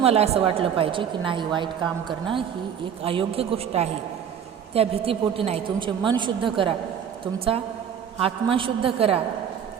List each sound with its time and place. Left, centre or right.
0.0 s a woman's voice: right
3.0 s a woman's voice: right
8.2 s a woman's voice: right